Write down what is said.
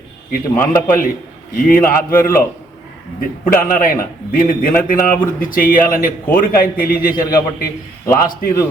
ఇటు మందపల్లి ఈయన ఆధ్వర్యంలో ఇప్పుడు అన్నారు ఆయన, దీన్ని దినదినాభివృద్ధి చేయాలనే కోరిక ఆయన తెలియజేశారు. కాబట్టి లాస్ట్ ఇయర్